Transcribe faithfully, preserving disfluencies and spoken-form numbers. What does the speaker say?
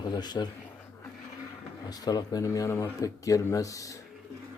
Arkadaşlar, hastalık benim yanıma pek gelmez.